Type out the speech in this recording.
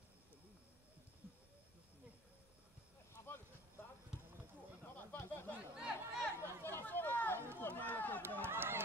Vai, vai, vai, vai.